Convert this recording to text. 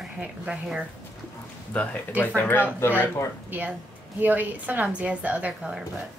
The hair. The hair, like the red part? Yeah. Sometimes he has the other color, but.